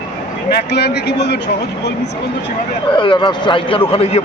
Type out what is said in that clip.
ম্যাকলারেনকে কি বলবেন, সহজ গোল মিস করলো সেভাবে। যারা স্ট্রাইকার ওখানে গিয়ে।